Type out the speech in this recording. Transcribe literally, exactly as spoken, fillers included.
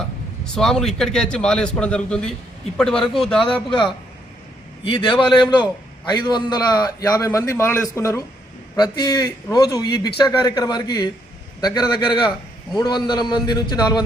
స్వాములు ఇక్కడికే వచ్చి మాలేసుకోవడం జరుగుతుంది. ఇప్పటి వరకు దాదాపుగా ఈ దేవాలయంలో ఐదు వందల యాభై మంది మాలలు వేసుకున్నారు. ప్రతిరోజు ఈ భిక్షా కార్యక్రమానికి దగ్గర దగ్గరగా మూడు వందల మంది నుంచి నాలుగు వందల.